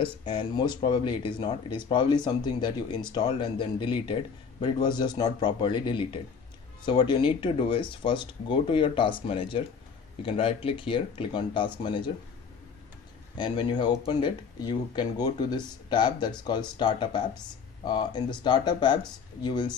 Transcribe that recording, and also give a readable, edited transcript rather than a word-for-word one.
And most probably it is not. It is probably something that you installed and then deleted, but it was just not properly deleted. So what you need to do is first go to your task manager. You can right click here, click on task manager, and when you have opened it, you can go to this tab that's called startup apps. In the startup apps, you will